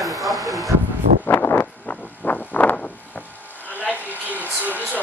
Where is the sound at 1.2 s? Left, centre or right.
Left.